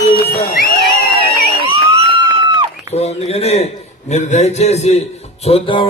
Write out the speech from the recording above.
చూపిస్తా. సో అందుకని మీరు దయచేసి చూద్దాం.